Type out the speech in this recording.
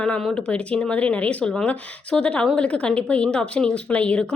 ஆனால் அமௌண்ட்டு போயிடுச்சு, இந்த மாதிரி நிறைய சொல்லுவாங்க. ஸோ that அவங்களுக்கு கண்டிப்பாக இந்த ஆப்ஷன் யூஸ்ஃபுல்லாக இருக்கும்.